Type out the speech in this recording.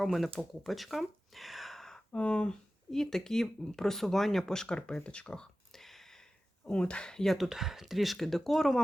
У мене покупочка. І такі просування по шкарпеточках. От, я тут трішки декору вам.